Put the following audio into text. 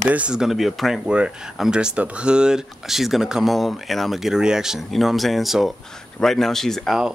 This is gonna be a prank where I'm dressed up hood. She's gonna come home and I'm gonna get a reaction. You know what I'm saying? So right now she's out.